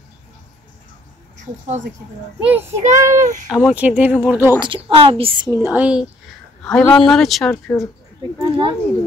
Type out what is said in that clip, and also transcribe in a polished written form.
Çok fazla kedi var. Ama kedi evi burada olduğu için. Aa bismillah. Ay hayvanlara çarpıyorum. Köpekler neredeydi?